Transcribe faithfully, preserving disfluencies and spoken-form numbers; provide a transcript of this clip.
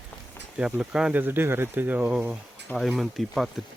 ते आपलं कांद्याचं ढिगार आहे, त्याच्यावर आई म्हणती पात.